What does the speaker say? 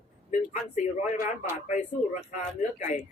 1,400 ล้านบาทไปสู้ราคาเนื้อไก่